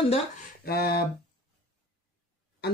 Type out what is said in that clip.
அந்த